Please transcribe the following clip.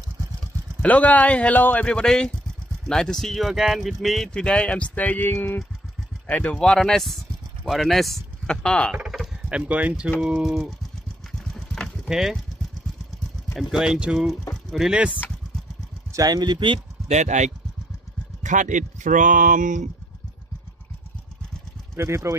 Hello guys, hello everybody. Nice to see you again with me. Today I'm staying at the Waterness. Waterness. I'm going to, okay, I'm going to release giant millipede that I cut it from.